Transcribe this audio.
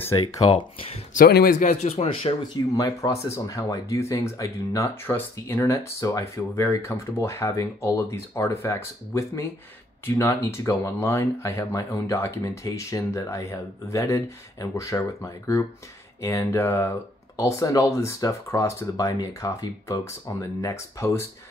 Call. So anyways, guys, just want to share with you my process on how I do things. I do not trust the internet, so I feel very comfortable having all of these artifacts with me. Do not need to go online. I have my own documentation that I have vetted and will share with my group. And I'll send all this stuff across to the Buy Me a Coffee folks on the next post.